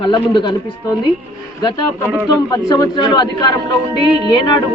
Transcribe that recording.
కళ్ళ ముందు కనిపిస్తోంది. గత ప్రభుత్వం 10 సంవత్సరాలు అధికారంలో ఉండి ఏనాడు.